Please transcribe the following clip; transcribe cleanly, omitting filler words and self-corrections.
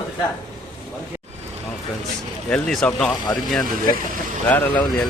Friends, இளநீ சாப்பிட்டோம், அருமையாக இருந்தது, வேறு லெவல்.